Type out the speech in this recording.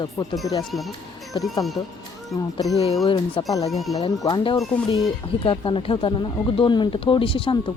पोतं जरी असलं ना तरी चालतं. तर हे वैरणीचा पाला घेतलेला आणि अंड्यावर कोंबडी हे करताना ठेवताना ना उगं 2 मिनटं थोडीशी शांत.